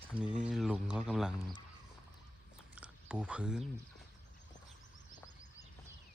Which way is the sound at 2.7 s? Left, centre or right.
Centre.